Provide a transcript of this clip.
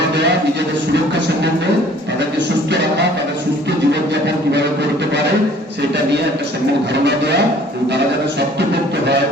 দেওয়া, নিজেদের সুরক্ষা সম্বন্ধে তাদেরকে সুস্থ রাখা, তাদের সুস্থ জীবনযাপন কিভাবে করতে পারে সেটা নিয়ে একটা সম্যক ধারণা দেওয়া এবং তারা যাতে শক্তপোক্ত হয়।